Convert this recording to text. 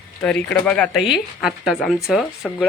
तर इकडं बघा ताई, आत्ताच आमचं सगळं.